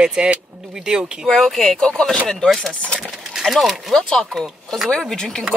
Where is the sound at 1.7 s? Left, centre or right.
Left.